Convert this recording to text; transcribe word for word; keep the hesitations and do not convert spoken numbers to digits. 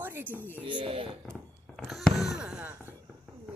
What it is. Yeah. Ah.